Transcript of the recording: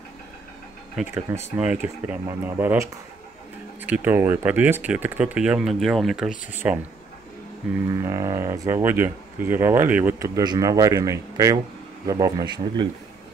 Знаете, как на этих прямо на барашках скейтовые подвески. Это кто-то явно делал, мне кажется, сам. На заводе фрезеровали. И вот тут даже наваренный tail. Забавно очень выглядит.